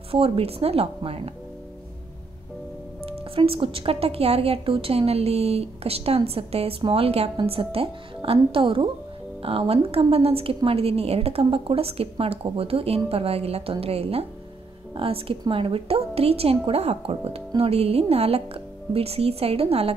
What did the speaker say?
4 ಬೀಡ್ಸ್ನ lock ಮಾಡೋಣ. Friends, ಕುಚ್ಚು ಕಟ್ಟಕ್ಕೆ ಯಾರಿಗೆ 2 ಚೈನಲ್ಲಿ ಕಷ್ಟ ಅನಿಸುತ್ತೆ, ಸ್ಮಾಲ್ ಗ್ಯಾಪ್ ಅನಿಸುತ್ತೆ ಅಂಥವರು ಒಂದು ಕಂಬ ನಾನು ಸ್ಕಿಪ್ ಮಾಡಿದ್ದೀನಿ, 2 ಕಂಬ ಕೂಡ ಸ್ಕಿಪ್ ಮಾಡ್ಕೋಬೋದು, ಏನು ಪರವಾಗಿಲ್ಲ, ತೊಂದರೆ ಇಲ್ಲ. ಸ್ಕಿಪ್ ಮಾಡಿಬಿಟ್ಟು 3 ಚೈನ್ ಕೂಡ ಹಾಕ್ಕೊಳ್ಬೋದು. ನೋಡಿ, ಇಲ್ಲಿ 4 ಬೀಡ್ಸ್ ಈ ಸೈಡು, 4.